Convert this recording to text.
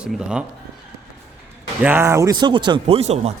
있습니다. 야, 우리 서구청 보이소 막.